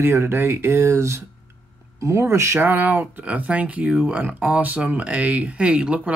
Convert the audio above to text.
Video today is more of a shout out, a thank you, an awesome, a hey, look what